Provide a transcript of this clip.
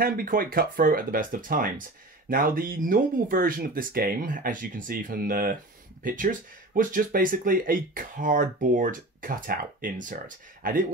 Can be quite cutthroat at the best of times. Now, the normal version of this game, as you can see from the pictures, was just basically a cardboard cutout insert, and it